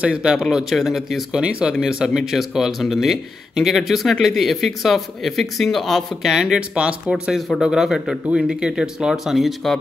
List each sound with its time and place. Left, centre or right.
0.0 s speech: centre
0.7 s speech: centre
1.3 s speech: centre
6.2 s speech: centre
7.3 s speech: centre
7.6 s speech: centre